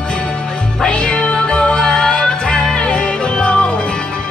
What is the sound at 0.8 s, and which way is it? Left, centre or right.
Music, left.